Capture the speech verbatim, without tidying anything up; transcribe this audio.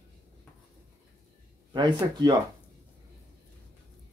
Pra isso aqui, ó.